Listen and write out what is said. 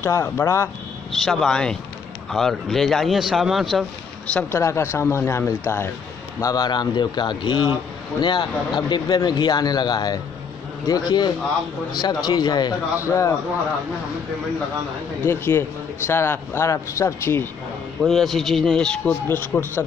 बड़ा सब आए और ले जाइए सामान। सब तरह का सामान यहाँ मिलता है। बाबा रामदेव का घी नया अब डिब्बे में घी आने लगा है। देखिए सब चीज़ है, सब देखिए सारा सब चीज़, कोई ऐसी चीज़ नहीं, बिस्कुट सब।